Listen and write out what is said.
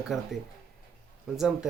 करते, पण जमतंय.